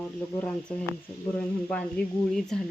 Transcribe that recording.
गुरांचं ह्यांचं गुरं नेऊन बांधली, गुळी झाडू.